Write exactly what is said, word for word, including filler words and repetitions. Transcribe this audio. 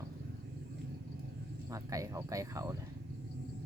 มาไก่เขาไก่เขาเลย.